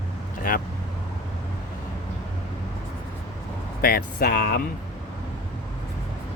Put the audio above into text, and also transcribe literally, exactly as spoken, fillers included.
นะครับ แปดสาม